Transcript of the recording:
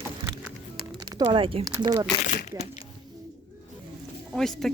В туалеті долар 25. Ось.